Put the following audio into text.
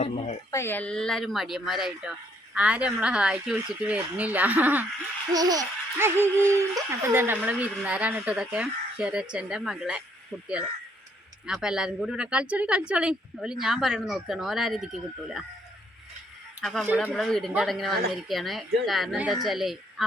അപ്പൊ എല്ലാരും മടിയന്മാരായിട്ടോ, ആരും നമ്മളെ ഹായ്ക്ക് വിളിച്ചിട്ട് വരുന്നില്ല. അപ്പൊ ഇതുണ്ട് നമ്മളെ വിരുന്നാരാണ് കേട്ടോ ഇതൊക്കെ, ചെറിയച്ഛന്റെ മകളെ കുട്ടികള്. അപ്പൊ എല്ലാരും കൂടി ഇവിടെ കളിച്ചോളി കളിച്ചോളി. ഓല് ഞാൻ പറയണ നോക്കണം, ഓലാരും ഇതിക്ക് കിട്ടൂല. അപ്പൊ നമ്മളെ വീടിന്റെ അവിടെ ഇങ്ങനെ വന്നിരിക്കുകയാണ്. കാരണം എന്താ വെച്ചാലേ.